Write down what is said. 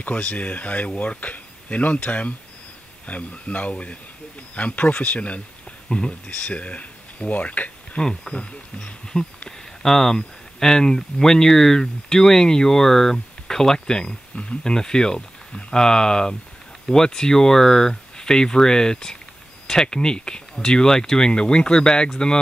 Because I work a long time, I'm professional for this work. Oh, cool. And when you're doing your collecting in the field, what's your favorite technique? Do you like doing the Winkler bags the most?